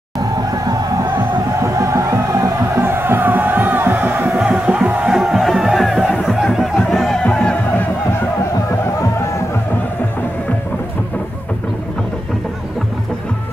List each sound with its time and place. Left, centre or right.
1.6 s music: right
2.8 s music: right
4.3 s music: right
5.0 s music: centre
7.2 s music: centre